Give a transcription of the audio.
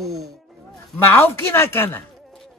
Ma ov ki akana.